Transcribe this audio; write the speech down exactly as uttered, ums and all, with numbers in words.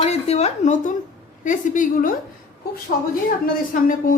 পরের দেওয়া নতুন রেসিপিগুলো খুব সহজেই আপনাদের সামনে পৌঁছে।